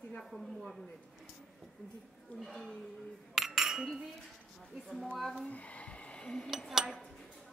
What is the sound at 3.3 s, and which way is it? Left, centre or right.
Clink, centre.